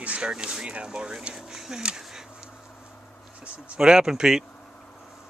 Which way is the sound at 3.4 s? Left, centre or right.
Centre.